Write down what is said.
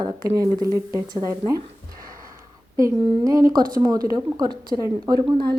അതൊക്കെ ഞാനിതിൽ ഇട്ട് വെച്ചതായിരുന്നേ. പിന്നെ ഇനി കുറച്ച് മോതിരവും കുറച്ച് ഒരു 3-4.